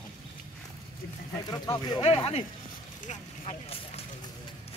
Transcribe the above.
ហើយគ្រប់10ទៀតអេអានេះ។